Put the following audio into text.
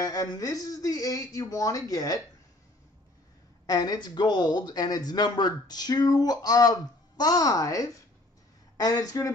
And this is the 8 you want to get. And it's gold, and it's numbered 2 of 5. And it's going to